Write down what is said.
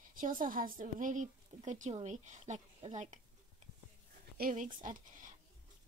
She also has really good jewelry, like earrings and.